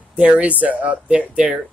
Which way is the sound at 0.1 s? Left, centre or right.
Right.